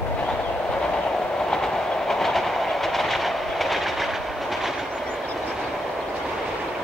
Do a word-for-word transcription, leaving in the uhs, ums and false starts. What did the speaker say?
(no speech)